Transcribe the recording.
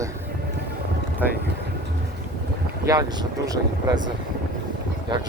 Tej jakże dużej imprezy, jakże.